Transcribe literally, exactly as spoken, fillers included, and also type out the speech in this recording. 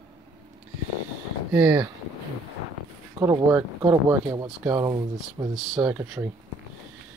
Yeah, got to work, got to work out what's going on with this with this circuitry.